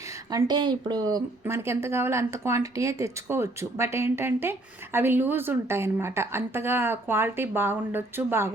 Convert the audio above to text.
అంటే ఇప్పుడు మనకి ఎంత కావాలో అంత క్వాంటిటీయే తెచ్చుకోవచ్చు. బట్ ఏంటంటే అవి లూజ్ ఉంటాయన్నమాట. అంతగా క్వాలిటీ బాగుండొచ్చు,.